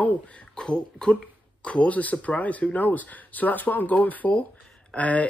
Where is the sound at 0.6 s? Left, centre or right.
Centre.